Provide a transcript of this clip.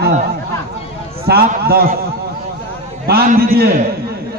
7-10 बांध दीजिए।